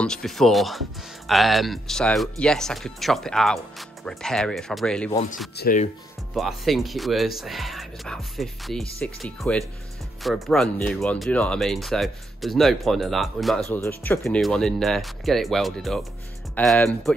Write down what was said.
Once before. So yes, I could chop it out, repair it if I really wanted to, but I think it was about 50, 60 quid for a brand new one, do you know what I mean? So there's no point of that. We might as well just chuck a new one in there, get it welded up. But